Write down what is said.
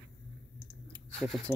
See if it's